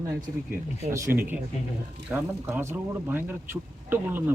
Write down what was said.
അയച്ചിരിക്കുക അശ്വിനിക്ക്. കാരണം കാസർഗോഡ് ഭയങ്കര ചുട്ടുപൊള്ളുന്ന.